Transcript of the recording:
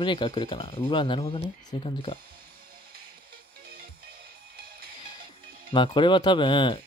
ブレイカー来るかな。うわ、なるほどね。そういう感じか。まあ、これは多分、